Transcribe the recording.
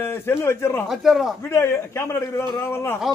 Cell வச்சிடறான். Video camera எடுக்கிற வேலை ராவெல்லாம்.